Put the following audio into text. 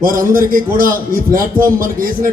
వారందరికీ కూడా ఈ ప్లాట్ఫామ్ మనకి వేసిన.